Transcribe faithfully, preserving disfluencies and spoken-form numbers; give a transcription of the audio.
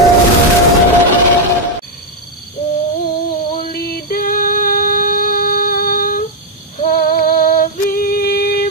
Ulida.